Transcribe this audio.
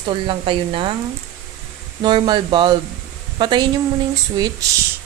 Install lang kayo ng normal bulb. Patayin nyo muna yung switch.